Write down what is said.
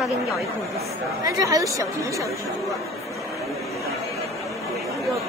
给你咬一口就死了。但这还有小型小蜘蛛啊。